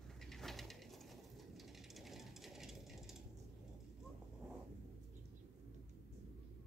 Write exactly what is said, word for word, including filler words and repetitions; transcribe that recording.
(no speech)